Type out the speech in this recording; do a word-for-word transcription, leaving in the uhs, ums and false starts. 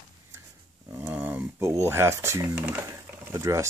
Um, but we'll have to address.